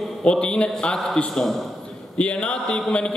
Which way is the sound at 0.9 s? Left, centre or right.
Centre.